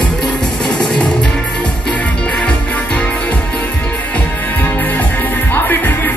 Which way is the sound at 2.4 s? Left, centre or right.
Centre.